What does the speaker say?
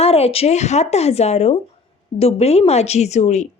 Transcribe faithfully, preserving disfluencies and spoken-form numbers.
हात हजारो, दुबळी माझी झोळी.